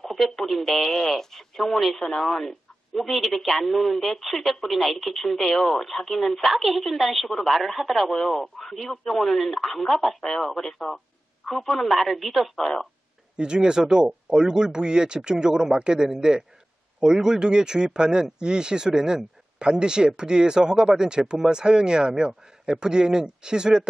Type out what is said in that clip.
900불인데 병원에서는 500일밖에 안 노는데 700불이나 이렇게 준대요. 자기는 싸게 해준다는 식으로 말을 하더라고요. 미국 병원은 안 가봤어요. 그래서 그분은 말을 믿었어요. 이 중에서도 얼굴 부위에 집중적으로 맞게 되는데 얼굴 등에 주입하는 이 시술에는 반드시 FDA에서 허가받은 제품만 사용해야 하며 FDA는 시술에